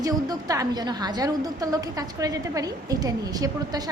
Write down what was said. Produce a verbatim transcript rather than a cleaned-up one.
যে উদ্যোক্তা, আমি যেন হাজার উদ্যোক্তার লক্ষ্যে কাজ করে যেতে পারি, এটা নিয়ে সে প্রত্যাশা।